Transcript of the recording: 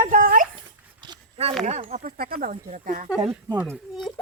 ವಾಪಸ್ ತಕ ಬಾ ಒಂಚೂರಕ್ಕ. ಹೆಲ್ಪ್ ಮಾಡು.